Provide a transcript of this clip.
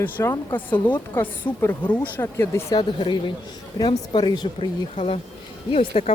Парижанка, солодка, супер груша, 50 гривень. Прям з Парижу приїхала. І ось така.